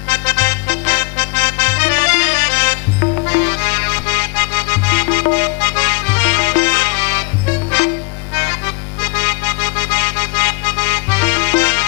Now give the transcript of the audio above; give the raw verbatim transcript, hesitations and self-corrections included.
(no speech)